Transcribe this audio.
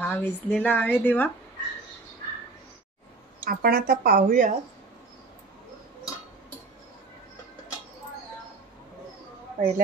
हा विझलेला आहे दिवा. आपण आता पाहूयात. पहिल्या.